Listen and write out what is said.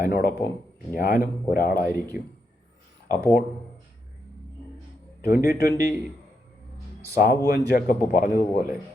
അതിനോടൊപ്പം ഞാനും ഒരാളായിരിക്കും. അപ്പോൾ 2020 സാബു എൻ ജേക്കബ് പറഞ്ഞതുപോലെ.